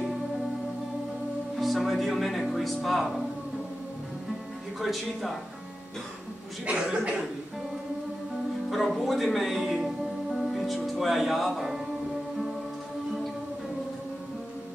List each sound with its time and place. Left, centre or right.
1.6 s speech: centre
4.7 s speech: centre
6.6 s speech: right
8.6 s speech: centre